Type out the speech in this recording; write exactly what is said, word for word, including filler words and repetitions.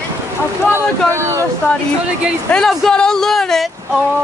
I've got to go to the study and I've got to learn it. Oh.